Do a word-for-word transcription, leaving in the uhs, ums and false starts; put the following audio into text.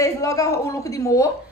Logo o look de Mo.